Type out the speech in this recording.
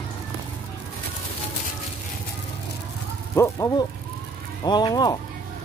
Bu, mau Bu? Ongol-ongol.